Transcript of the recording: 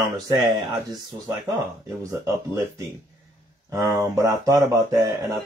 Or sad. I just was like, oh, it was an uplifting. But I thought about that, and I